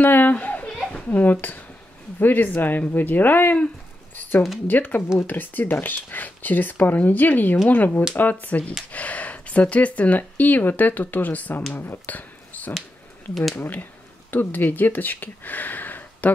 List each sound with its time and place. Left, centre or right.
0.0 s children playing: left
1.0 s speech: left